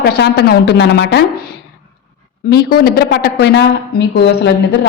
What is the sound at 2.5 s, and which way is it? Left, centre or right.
A woman's voice, left.